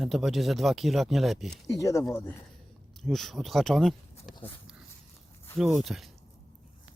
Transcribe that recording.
Ten to będzie ze 2 kilo, jak nie lepiej. Idzie do wody. Już odhaczony? Rzucaj.